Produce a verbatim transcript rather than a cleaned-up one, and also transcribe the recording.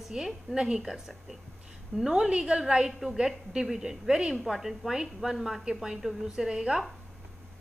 ये नहीं कर सकते। No legal right to get dividend, very important point, one mark के point of view से रहेगा।